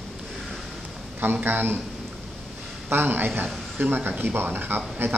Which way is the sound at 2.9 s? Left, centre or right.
Right.